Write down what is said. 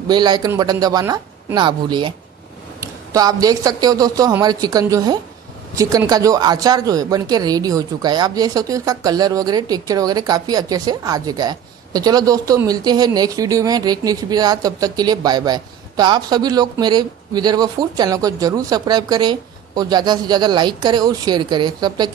Bell icon button दबाना ना भूलिए। तो आप देख सकते हो दोस्तों, हमारे चिकन जो है, चिकन का जो अचार जो है बनके रेडी हो चुका है। आप देख सकते हो इसका कलर वगैरह, टेक्सचर वगैरह काफ़ी अच्छे से आ चुका है। तो चलो दोस्तों, मिलते हैं नेक्स्ट वीडियो में नेक्स्ट वीडियो, तब तक के लिए बाय बाय। तो आप सभी लोग मेरे विदर्भ फूड चैनल को जरूर सब्सक्राइब करें और ज़्यादा से ज़्यादा लाइक करें और शेयर करें। तब तक।